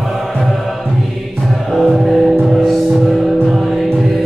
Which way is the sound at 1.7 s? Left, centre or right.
Centre.